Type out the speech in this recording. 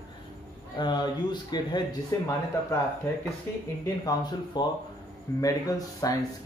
use kit है जिसे मान्यता प्राप्त है किसकी? Indian Council for Medical Science.